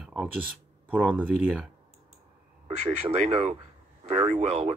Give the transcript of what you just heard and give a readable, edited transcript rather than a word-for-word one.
I'll just put on the video. Negotiation. They know very well what.